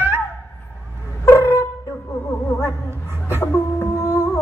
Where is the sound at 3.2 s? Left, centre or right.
Left.